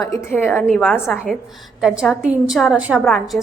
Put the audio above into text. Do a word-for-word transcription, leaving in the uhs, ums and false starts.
इथे निवास आहेत. त्यांच्या तीन चार अशा ब्रांचेस.